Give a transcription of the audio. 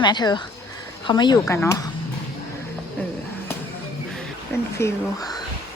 ไหมเธอ เขาไม่อยู่กันเนาะ เออ เป็น feel.